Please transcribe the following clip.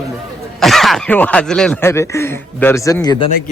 अरे वाजले नाही रे, दर्शन घेताना.